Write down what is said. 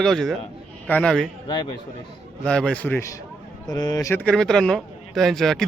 गावचे का? काय नाव आहे? जाय बाई सुरेश. जायबाई सुरेश. तर शेतकरी मित्रांनो, त्यांच्या किती